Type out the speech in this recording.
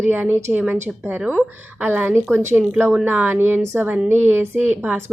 బిర్యానీ చేయమని చెప్పారు. అలా అని కొంచెం ఇంట్లో ఉన్న ఆనియన్స్ అవన్నీ వేసి బాస్మతి.